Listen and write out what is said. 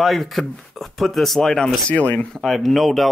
I could put this light on the ceiling, I have no doubt.